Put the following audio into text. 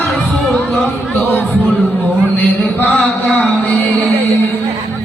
ফুটন্ত ফুল মনের বাগানে।